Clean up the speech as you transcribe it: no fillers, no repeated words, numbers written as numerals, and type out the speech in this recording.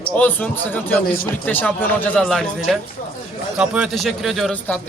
Olsun, sıkıntı yok. Biz bu ligde şampiyon olacağız Allah'ın izniyle. Kapo'ya teşekkür ediyoruz. Tatlı.